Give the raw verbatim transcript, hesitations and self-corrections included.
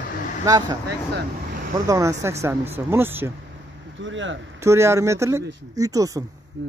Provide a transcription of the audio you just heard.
Narxi? sakson. Bir donasi sakson ming so'm. Bunisichi? to'rt yarim. to'rt yarim metrlik uy to'sin.